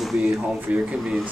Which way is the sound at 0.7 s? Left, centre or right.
Right.